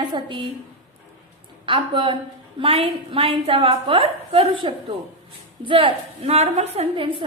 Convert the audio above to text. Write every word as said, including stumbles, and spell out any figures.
साठी आपण माइन माईनचा वापर करू शकतो. जर नॉर्मल सेंटेन्स.